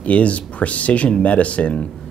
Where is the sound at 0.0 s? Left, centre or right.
Left.